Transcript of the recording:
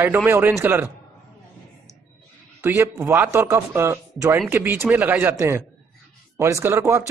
साइडों में orange colour, तो ये वात और कफ जॉइंट के बीच में लगाए जाते हैं और इस कलर को आप।